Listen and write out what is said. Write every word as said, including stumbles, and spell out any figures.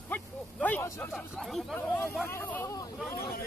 はい。